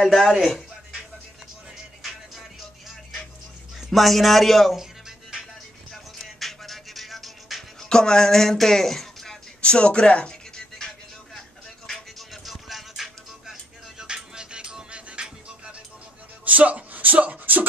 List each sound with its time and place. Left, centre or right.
0.3 s speech: centre
2.0 s music: centre
3.9 s speech: centre
6.1 s music: centre
7.9 s music: centre
9.6 s music: left
11.9 s music: centre; by 15.7 s right
16.4 s a sound: right